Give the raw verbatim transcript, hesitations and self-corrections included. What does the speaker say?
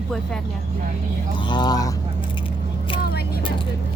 เปิดแฟลชเนี่ย อ่า ก็วันนี้มันเกิด